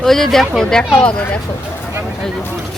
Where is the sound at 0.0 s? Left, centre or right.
Centre.